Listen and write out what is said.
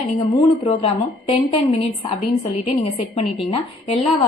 நீங்கள் 3 ப்ரோக்ராமும் 10 10 மினிட்ஸ் அப்படின்னு சொல்லிட்டு நீங்கள் செட் பண்ணிட்டீங்கன்னா எல்லா